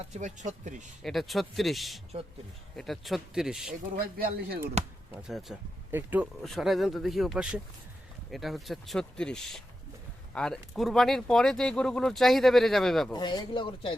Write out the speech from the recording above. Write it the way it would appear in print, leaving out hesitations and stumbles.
আচ্ছা ভাই, 36। এটা 36। 36। এটা 36। এই গরু ভাই 42-এর গরু। আচ্ছা আচ্ছা, একটু সরাই দেন তো দেখি ওপাশে। এটা হচ্ছে 36। আর কুরবানির পরে তো এই গরুগুলোর চাহিদা বেড়ে যাবে ব্যাপক। হ্যাঁ, এগুলো গরু চাই।